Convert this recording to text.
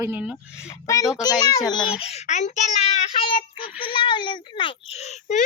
बहिणींनो, पण डोकं काय विचारलं नाही. आणि त्याला हळद कुकू लावलंच नाही.